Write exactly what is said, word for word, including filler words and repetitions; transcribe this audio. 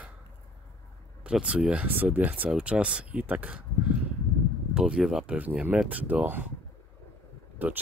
Pracuje sobie cały czas i tak powiewa pewnie metr do, do.